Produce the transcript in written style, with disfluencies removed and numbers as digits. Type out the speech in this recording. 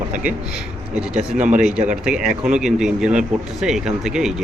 থাকে, এই যে চ্যাসিস নাম্বার এই জায়গাটা থেকে এখনও কিন্তু ইঞ্জিন অয়েল পড়তেছে এখান থেকে। এই যে।